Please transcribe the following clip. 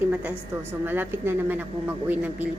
Mataas to. So malapit na naman ako mag-uwi ng Pilipinas.